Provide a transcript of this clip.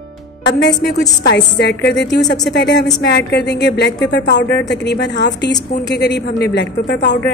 अब मैं इसमें कुछ स्पाइसेस ऐड कर देती हूँ। सबसे पहले हम इसमें ऐड कर देंगे black pepper powder. तकरीबन हाफ टी स्पून के करीब हमने black pepper powder.